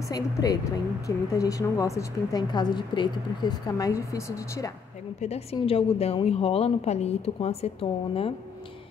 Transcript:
Sendo preto, hein? Que muita gente não gosta de pintar em casa de preto porque fica mais difícil de tirar. Pega um pedacinho de algodão, enrola no palito com acetona.